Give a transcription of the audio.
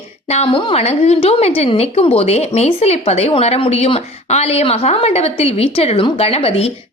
நாமும் வணங்குகின்றோம் என்று நினைக்கும் போதே மெய்சிலிப்பதை உணர முடியும். ஆலய மகா மண்டபத்தில் வீற்றருளும் கணபதி.